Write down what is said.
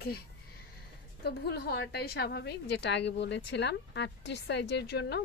তো ভুল হওয়াটাই স্বাভাবিক, যেটা আগে বলেছিলাম। 38 সাইজের জন্য।